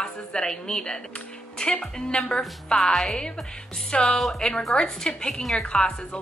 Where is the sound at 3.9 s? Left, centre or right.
Left.